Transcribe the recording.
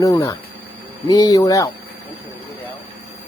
นึงน่ะ มีอยู่แล้ว มันถึงอยู่แล้ว